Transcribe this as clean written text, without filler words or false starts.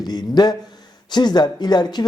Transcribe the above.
Sizler ileriki